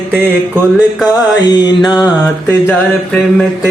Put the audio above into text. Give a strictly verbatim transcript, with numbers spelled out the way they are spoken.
কুল কাইনাত, যার প্রেমেতে।